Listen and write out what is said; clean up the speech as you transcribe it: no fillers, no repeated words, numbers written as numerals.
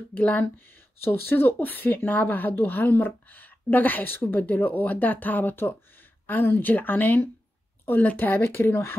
Gland. So siduu u fiicnaaba hadduu hal mar dhagax isku bedelo oo haddaad taabato aanan jilcanayn oo la taaba karin oo.